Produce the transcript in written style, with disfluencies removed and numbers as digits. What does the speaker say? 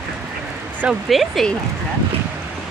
So busy.